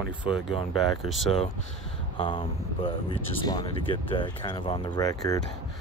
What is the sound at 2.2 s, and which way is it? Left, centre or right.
Speech, centre.